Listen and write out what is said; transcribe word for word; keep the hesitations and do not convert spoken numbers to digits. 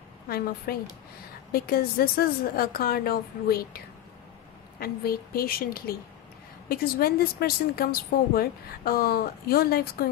I'm afraid, because this is a card of wait, and wait patiently, because when this person comes forward, uh, your life's going